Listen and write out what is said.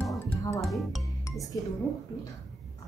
और यहाँ वाले इसके दोनों टूथ।